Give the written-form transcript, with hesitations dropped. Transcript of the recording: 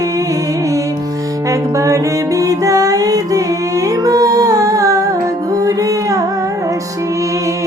একবার বিদায় দে মা, ঘুরে আসি।